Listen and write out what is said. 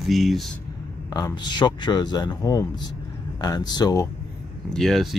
These structures and homes. And so, yes,